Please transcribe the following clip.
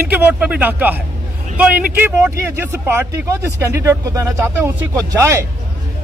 इनकी वोट पे भी डाका है। तो इनकी वोट ये जिस पार्टी को, जिस कैंडिडेट को देना चाहते हैं उसी को जाए।